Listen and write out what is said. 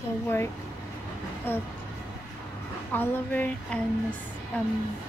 The work of Oliver and Miss.